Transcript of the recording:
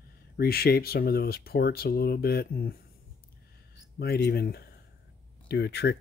Reshape some of those ports a little bit, and might even do a trick.